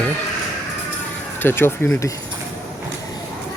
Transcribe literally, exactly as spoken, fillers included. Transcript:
Statue of Unity.